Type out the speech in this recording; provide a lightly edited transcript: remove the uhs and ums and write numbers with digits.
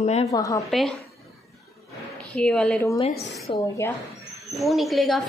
मैं वहाँ पे ये वाले रूम में सो गया, वो निकलेगा।